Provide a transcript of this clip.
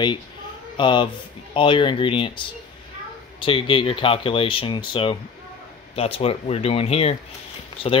Weight of all your ingredients to get your calculation. So that's what we're doing here. So there.